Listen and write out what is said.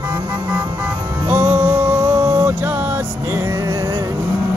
Oh, Justin.